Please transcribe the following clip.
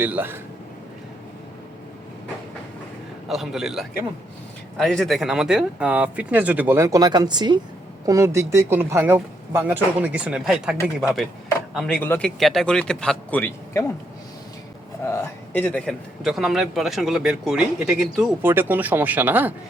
আলহামদুলিল্লাহ, কেমন? আর এই যে দেখেন আমাদের ফিটনেস যদি বলেন, কোনাকাঞ্চি কোনো দিক দিয়ে কোনো ভাঙাচোরা কোনো কিছু নেই ভাই, থাকবে কিভাবে? আমরা এগুলোকে ক্যাটাগরিতে ভাগ করি, কেমন? এই যে দেখেন, যখন আমরা প্রোডাকশনগুলো বের করি, এটা কিন্তু উপরটা কোনো সমস্যা না, হ্যাঁ।